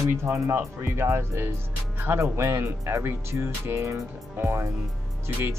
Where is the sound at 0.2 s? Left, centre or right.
Right.